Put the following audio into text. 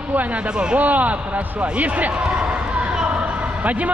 Ой, надо было. Вот, хорошо. И встреча. Поднимай.